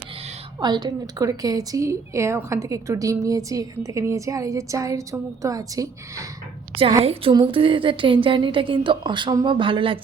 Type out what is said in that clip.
Alternate করে খেয়েছি। ওখান থেকে একটু ডিম নিয়েছি, এখান থেকে নিয়েছি। আর এই যে চায়ের চুমুক তো আছেই। চায়ে চুমুক দিতে দিতে ট্রেন জার্নিটা কিন্তু অসম্ভব ভালো লাগছে।